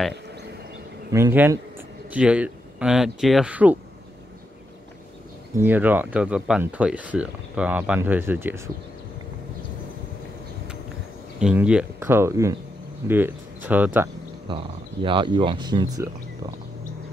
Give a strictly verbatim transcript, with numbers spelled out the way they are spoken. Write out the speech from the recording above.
哎，明天结嗯、呃、结束，营业多少叫做半退市，对啊，半退市结束。营业客运列车站啊，也要移往新址了，对吧？